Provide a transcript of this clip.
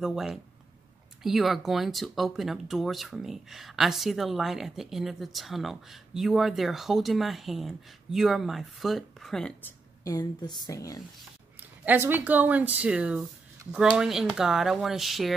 The way. You are going to open up doors for me. I see the light at the end of the tunnel. You are there holding my hand. You are my footprint in the sand. As we go into growing in God, I want to share.